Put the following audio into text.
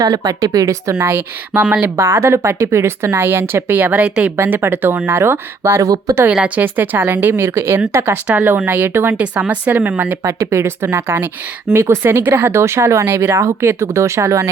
పట్టి పీడిస్తున్నాయి, మమ్మల్ని బాధలు పట్టి పీడిస్తున్నాయి అని చెప్పి ఎవరైతే ఇబ్బంది పడుతూ ఉన్నారో వారు ఉప్పుతో ఇలా చేస్తే చాలండి. మీకు ఎంత కష్టాల్లో ఉన్నా, ఎటువంటి సమస్యలు మిమ్మల్ని పట్టి పీడిస్తున్నా కానీ, మీకు శనిగ్రహ దోషాలు అనేవి, రాహుకేతు దోషాలు అనేవి.